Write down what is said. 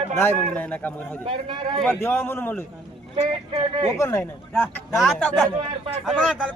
नाही मग नाही नका मग राहू दे. तुम्हाला देवा म्हणून म्हणलोय. हो पण नाही नाही.